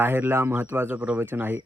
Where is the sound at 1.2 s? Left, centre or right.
Right.